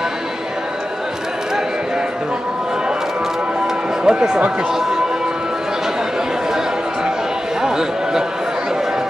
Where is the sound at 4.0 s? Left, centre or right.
Right.